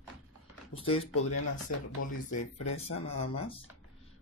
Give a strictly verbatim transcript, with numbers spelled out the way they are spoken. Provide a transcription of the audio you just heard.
Ustedes podrían hacer bolis de fresa nada más.